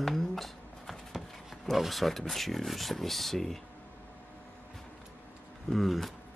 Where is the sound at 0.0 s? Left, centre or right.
Centre.